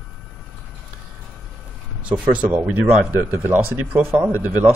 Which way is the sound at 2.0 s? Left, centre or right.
Right.